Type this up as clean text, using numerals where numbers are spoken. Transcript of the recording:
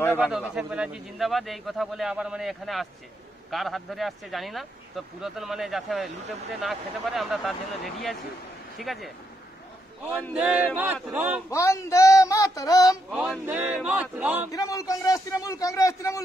জিন্দাবাদ, অভিষেক ব্যানার্জি জিন্দাবাদ, এই কথা বলে আবার মানে এখানে আসছে, কার হাত ধরে আসছে জানি না। তো পুরাতন মানে যাতে লুটে পুটে না খেতে পারে আমরা তার জন্য রেডি আছি, ঠিক আছে। বন্দে মাতরম, বন্দে মাতরম, বন্দে মাতরম। তৃণমূল কংগ্রেস, তৃণমূল কংগ্রেস, তৃণমূল।